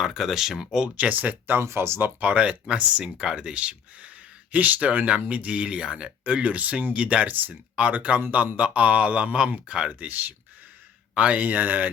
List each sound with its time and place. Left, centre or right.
0.0 s speech: centre
0.9 s speech: right
1.5 s speech: right
2.2 s speech: right
3.0 s speech: centre; by 9.3 s right
9.6 s speech: right
9.9 s speech: right
11.1 s speech: right